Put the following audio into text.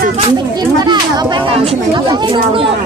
ไปกินก็ได้เอาไปให้ลูก